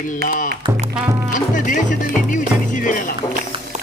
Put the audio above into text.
ಇಲ್ಲ. ಅಂತ ದೇಶದಲ್ಲಿ ನೀವು ಜನಿಸಿದಿರಲ್ಲ.